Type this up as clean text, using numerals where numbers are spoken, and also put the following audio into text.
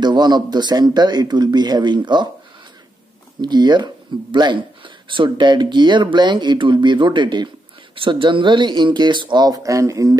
The one of the center, it will be having a gear blank. So that gear blank, it will be rotated. So generally in case of an